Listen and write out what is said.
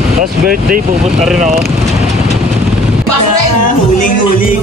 Tapos birthday, pupunta rin ako. Huling-huli.